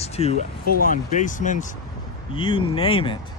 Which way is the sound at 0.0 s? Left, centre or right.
Left.